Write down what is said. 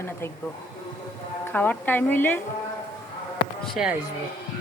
থাকবো। খাওয়ার টাইম হইলে সে আসবে।